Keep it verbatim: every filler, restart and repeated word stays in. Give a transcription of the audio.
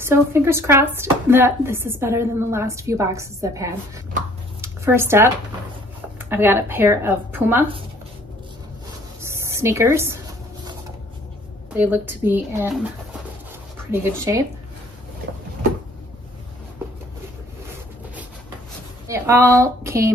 So fingers crossed that this is better than the last few boxes I've had. First up, I've got a pair of Puma sneakers. They look to be in pretty good shape. They all came